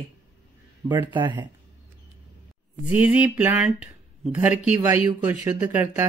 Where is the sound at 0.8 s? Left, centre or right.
Centre.